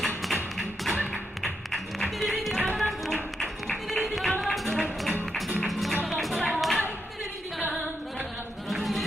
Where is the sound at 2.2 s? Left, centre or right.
Centre.